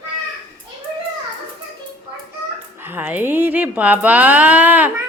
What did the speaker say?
High রে বাবা।